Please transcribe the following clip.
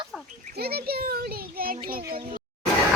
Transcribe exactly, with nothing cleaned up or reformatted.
કેવડી કેટલી બધી.